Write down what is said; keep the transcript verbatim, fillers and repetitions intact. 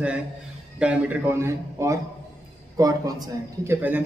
है, डायमीटर कौन है और कॉर्ड कौन सा है, ठीक है। पहले हम।